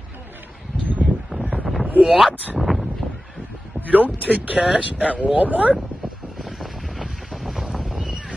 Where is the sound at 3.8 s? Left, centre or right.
Right.